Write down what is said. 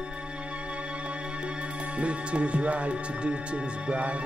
Make things right, to do things bright.